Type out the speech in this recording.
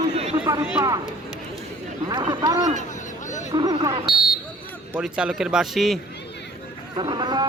পরিচালকের বাঁশি।